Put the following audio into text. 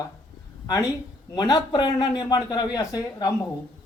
आणि मनात प्रेरणा निर्माण करावी असे रामभाऊ.